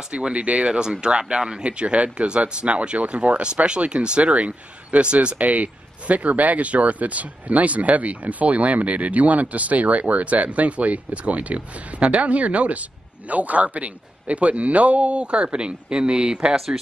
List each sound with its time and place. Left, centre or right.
0.1 s speech: right
16.5 s speech: centre